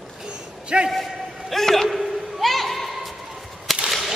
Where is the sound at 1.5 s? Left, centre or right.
Centre.